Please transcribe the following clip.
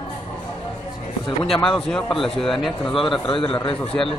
Pues algún llamado, señor, para la ciudadanía que nos va a ver a través de las redes sociales.